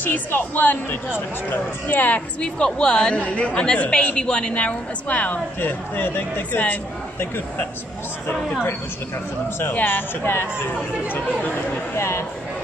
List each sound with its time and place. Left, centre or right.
0.0 s speech: left
2.4 s a woman's voice: centre
5.6 s speech: left
9.8 s speech: left
11.4 s speech: left
12.0 s speech: left